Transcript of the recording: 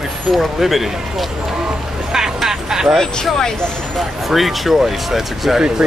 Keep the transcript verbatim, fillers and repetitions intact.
For liberty. Free choice. Free choice, that's exactly right.